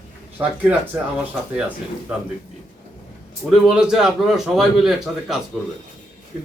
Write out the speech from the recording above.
সাক্ষী রাখছে, আমার সাথে আছে ডান দিক দিয়ে। উনি বলেছে আপনারা সবাই মিলে একসাথে কাজ করবেন।